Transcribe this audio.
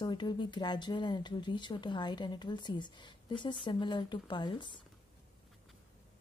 So it will be gradual and it will reach to a height and it will cease. This is similar to pulse.